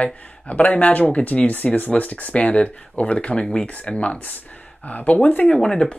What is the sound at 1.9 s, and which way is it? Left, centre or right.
Speech, left.